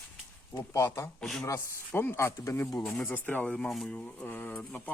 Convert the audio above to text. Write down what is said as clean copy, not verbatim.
Лопата. Один раз а, тебе не було. Ми застряли з мамою на.